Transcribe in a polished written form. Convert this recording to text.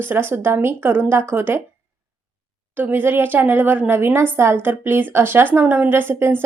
दुसरासुद्धा मी करून दाखवते. तुम्ही जर या चॅनलवर नवीन असाल तर प्लीज अशाच नवनवीन रेसिपींसाठी.